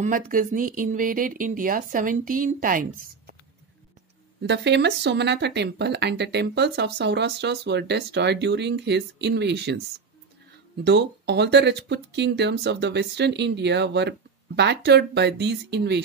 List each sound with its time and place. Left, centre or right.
0.0 s speech: right
4.4 s speech: right
10.8 s speech: right